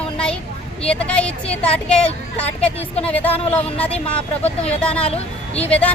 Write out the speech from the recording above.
ఉన్నాయి. ఈతకాయ ఇచ్చి తాటికాయ తీసుకున్న విధానంలో ఉన్నది మా ప్రభుత్వం విధానాలు. ఈ విధానం.